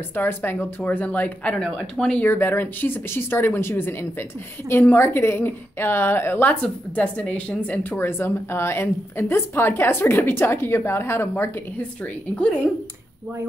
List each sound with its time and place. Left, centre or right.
0.1 s a woman's voice: left
2.0 s speech: centre
2.2 s a woman's voice: left
6.5 s a woman's voice: left
8.0 s a woman's voice: left
12.0 s a woman's voice: left